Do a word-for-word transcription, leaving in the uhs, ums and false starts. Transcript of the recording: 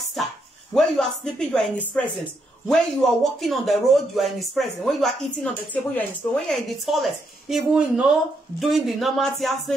When you are sleeping, you are in his presence. When you are walking on the road, you are in his presence. When you are eating on the table, you are in his presence. When you are in the toilet, even you know, doing the normal thing, asking.